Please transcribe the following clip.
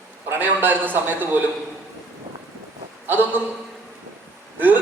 പ്രണയം ഉണ്ടായിരുന്ന സമയത്ത് പോലും അതൊന്നും.